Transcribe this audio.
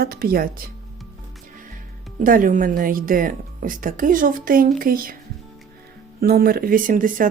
5. Далі у мене йде ось такий жовтенький, номер 80.